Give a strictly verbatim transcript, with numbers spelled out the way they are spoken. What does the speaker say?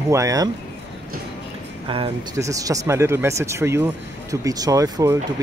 Who I am. And this is just my little message for you, to be joyful, to be.